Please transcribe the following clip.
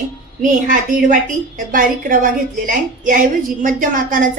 मी हा 1.5 वाटी बारीक रवा घेतलेला आहे. याऐवजी मध्यम आकाराचा.